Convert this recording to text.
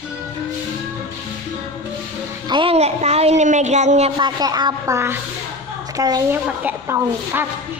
Ayah nggak tahu ini megangnya pakai apa. Sekalinya pakai tongkat.